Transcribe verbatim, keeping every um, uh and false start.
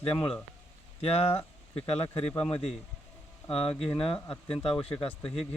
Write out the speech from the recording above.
असल्यामुळं त्या पिकाला खरीपामध्ये अ, घेणं अत्यंत आवश्यक असतं. हे घे.